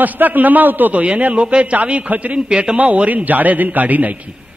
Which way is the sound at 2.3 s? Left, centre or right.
Centre.